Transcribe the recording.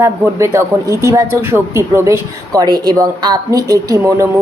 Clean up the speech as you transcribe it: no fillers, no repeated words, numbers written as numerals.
ঘটবে তখন ইতিবাচক শক্তি প্রবেশ করে এবং আপনি একটি।